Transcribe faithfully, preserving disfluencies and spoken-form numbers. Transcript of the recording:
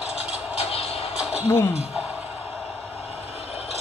Boom.